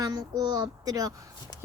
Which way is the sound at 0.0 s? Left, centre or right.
Centre.